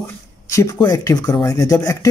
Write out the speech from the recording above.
Chip को active करवाएंगे। जब एक्टिव